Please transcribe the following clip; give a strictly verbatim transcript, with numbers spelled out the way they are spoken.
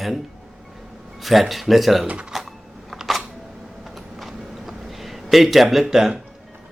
And fat naturally. এই ট্যাবলেটটা।